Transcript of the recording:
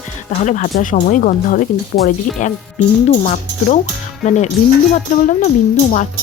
তাহলে ভাজার সময় গন্ধ হবে, কিন্তু পরের দিকে এক বিন্দু মাত্রও, মানে বিন্দু মাত্র বললাম না, বিন্দু মাত্র।